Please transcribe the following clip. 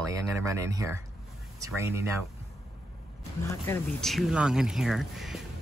I'm gonna run in here. It's raining out. I'm not gonna be too long in here.